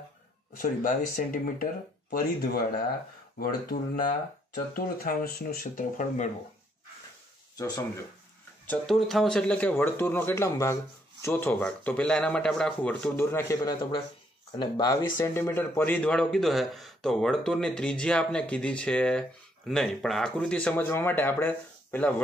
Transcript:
Sorry, 22 centimetre પરિધવાળા વર્તુળના ચતુર્થાંશનું ક્ષેત્રફળ મેળવો. જો સમજો, ચતુર્થાંશ એટલે કે વર્તુળનો કેટલામ ભાગ? ચોથો ભાગ. તો પહેલાં એના માટે આપણે આખું વર્તુળ દોરી નાખીએ પહેલાં તો આપણે. અને 22 સેન્ટીમીટર પરિધવાળો કીધો છે, તો વર્તુળની ત્રિજ્યા આપણે કીધી છે નહીં, પણ આકૃતિ સમજવા માટે આપણે પહેલાં.